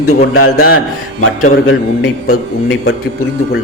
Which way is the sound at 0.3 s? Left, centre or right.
Left.